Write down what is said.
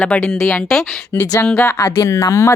నిలబడింది అంటే నిజంగా అది నమ్మ.